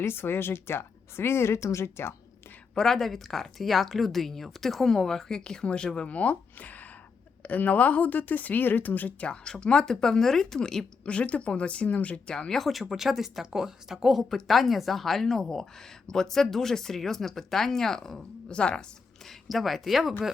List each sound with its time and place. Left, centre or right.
0.0 s speech: left
2.7 s speech: centre
6.1 s speech: left
9.2 s speech: centre
11.0 s speech: left
12.3 s speech: centre
19.2 s speech: centre